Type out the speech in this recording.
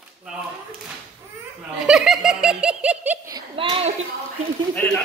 Bye.